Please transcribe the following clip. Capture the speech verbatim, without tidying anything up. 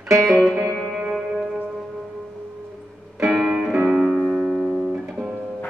(no speech)